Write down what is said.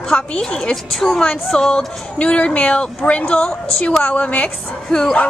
Puppy. He is 2 months old, neutered male, brindle Chihuahua mix, who